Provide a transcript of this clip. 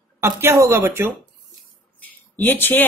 अब क्या होगा बच्चों, ये 6।